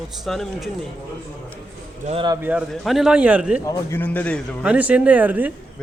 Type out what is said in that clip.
30 tane mümkün değil. Caner abi yerdi. Hani lan yerdi? Ama gününde değildi bugün. Hani senin de yerdi?